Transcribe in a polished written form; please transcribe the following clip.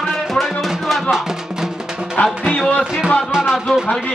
थोडं व्यवस्थित वाजवा, अगदी व्यवस्थित वाजवा, नाजूक हलगी.